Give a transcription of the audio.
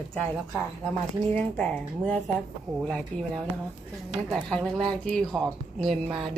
ใจแล้วค่ะ เรามาที่นี่ตั้งแต่เมื่อสักโหหลายปีมาแล้วนะคะ ตั้งแต่ครั้งแรกๆที่หอบเงินมา